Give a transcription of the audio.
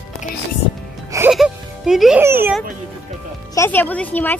Кажись. Привет. Сейчас я буду снимать.